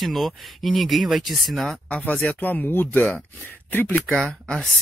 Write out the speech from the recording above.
Ensinou e ninguém vai te ensinar a fazer a tua muda triplicar.